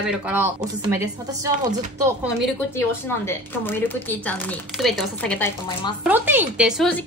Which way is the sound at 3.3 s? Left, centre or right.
Centre.